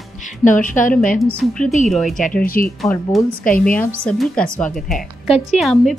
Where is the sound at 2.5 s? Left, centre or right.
Left.